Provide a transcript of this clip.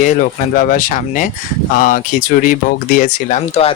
লোকনাথ বাবার সামনে খিচুড়ি ভোগ দিয়েছিলাম। তো।